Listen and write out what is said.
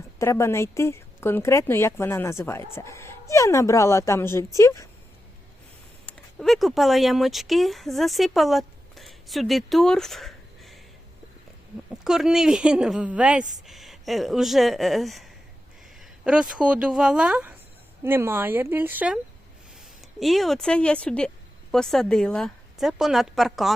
Треба знайти конкретно, як вона називається. Я набрала там живців, викопала ямочки, засипала сюди торф, корневін весь уже розходувала, немає більше. І оце я сюди посадила. Це понад парканом.